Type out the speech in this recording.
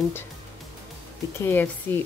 The KFC